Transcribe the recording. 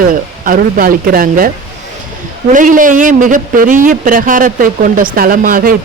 அருள் பாலிக்கிறாங்க. உலகிலேயே மிக பெரிய பிரகாரத்தை கொண்ட ஸ்தலமாக.